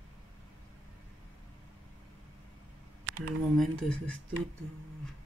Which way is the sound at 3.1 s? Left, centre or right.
Right.